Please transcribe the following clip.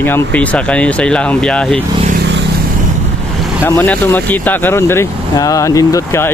Amping sa kanila sa ilahang biyahe. Namo na ito makita karon diri. Nindot ka.